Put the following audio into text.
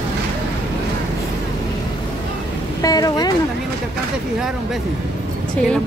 Pero bueno. También los de acá se fijaron, veces. Sí.